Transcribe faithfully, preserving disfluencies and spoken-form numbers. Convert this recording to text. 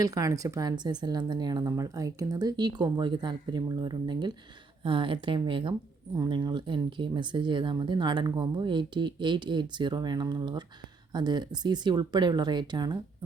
ഇതിൽ കാണിച്ച plant size എല്ലാം തന്നെയാണ് നമ്മൾ അയക്കുന്നത്. ഈ കോംബോയ്ക്ക് താല്പര്യമുള്ളവരുണ്ടെങ്കിൽ എത്രയും വേഗം നിങ്ങൾ എനിക്ക് മെസ്സേജ് ചെയ്താൽ മതി. നാടൻ combo eighty eight eight zero വേണം എന്നുള്ളവർ, അത് സി സി ഉൾപ്പെടെയുള്ള റേറ്റാണ്.